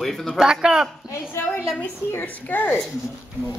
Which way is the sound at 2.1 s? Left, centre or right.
Left.